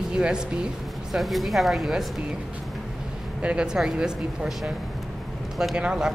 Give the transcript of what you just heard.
USB. So here we have our USB. Gonna go to our USB portion, plug in our laptop.